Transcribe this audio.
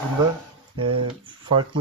Bunda farklı.